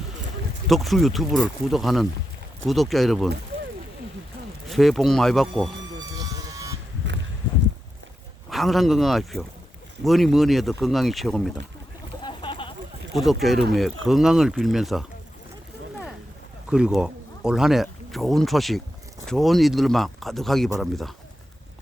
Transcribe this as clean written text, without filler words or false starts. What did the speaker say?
덕수 유튜브를 구독하는 구독자 여러분, 새해 복 많이 받고 항상 건강하십시오. 뭐니 뭐니 해도 건강이 최고입니다. 구독자 여러분의 건강을 빌면서 그리고 올 한 해 좋은 소식, 좋은 일들만 가득하기 바랍니다.